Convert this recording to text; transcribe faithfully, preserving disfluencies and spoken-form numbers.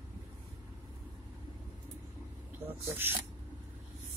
Також.